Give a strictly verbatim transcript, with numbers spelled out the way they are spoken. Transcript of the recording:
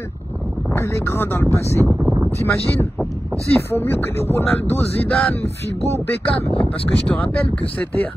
Que les grands dans le passé. T'imagines? S'ils font mieux que les Ronaldo, Zidane, Figo, Beckham. Parce que je te rappelle que cette ère,